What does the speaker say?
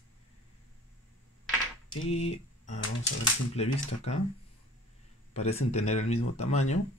Y vamos a ver simple vista acá. Parecen tener el mismo tamaño.